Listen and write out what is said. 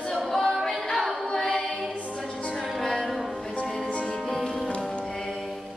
A war and a waste, but you turn right over to the TV.